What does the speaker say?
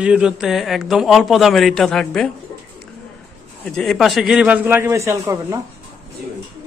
ভিডিওতে একদম অল্প দামের এটা থাকবে। এই যে এই পাশে গিরিবাজগুলো আগে ভাই সেল করবেন না?